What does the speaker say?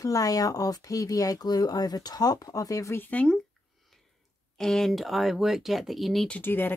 Layer of PVA glue over top of everything, and I worked out that you need to do that a